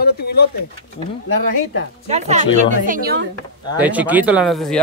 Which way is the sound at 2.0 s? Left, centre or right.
Right.